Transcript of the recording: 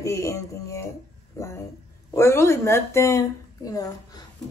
Did anything yet. Like, well, really nothing, you know.